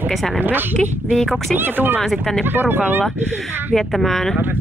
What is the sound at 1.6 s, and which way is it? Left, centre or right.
Speech, right.